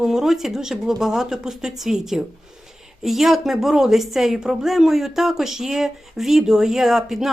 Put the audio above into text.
Році дуже було багато пустоцвітів. Як ми боролись з цією проблемою, також є відео. Я під